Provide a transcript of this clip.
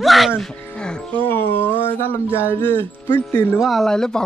โอ้โหท่านลำไยดิเพิ่งตื่นหรือว่าอะไรหรือเปล่า